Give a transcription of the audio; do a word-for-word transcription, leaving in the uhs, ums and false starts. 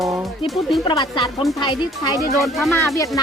ที่พูดถึงประวัติศาสตร์คนไทยที่ไทยได้โดนพม่าเวียดนาม